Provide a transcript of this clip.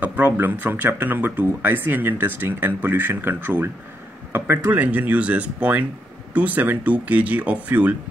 A problem from chapter number 2, IC engine testing and pollution control. A petrol engine uses 0.272 kg of fuel.